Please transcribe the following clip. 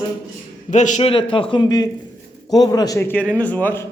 Ve şöyle takım bir kobra şekerimiz var.